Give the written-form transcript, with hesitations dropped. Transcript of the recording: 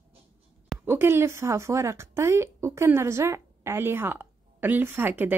وكنلفها في ورق الطهي وكنرجع عليها نلفها كذلك.